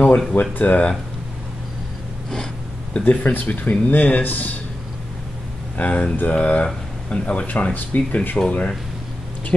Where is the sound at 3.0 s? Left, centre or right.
Left.